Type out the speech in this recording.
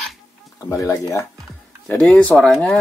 Kembali lagi ya. Jadi suaranya